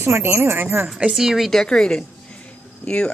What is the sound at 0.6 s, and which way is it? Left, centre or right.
Speech, right.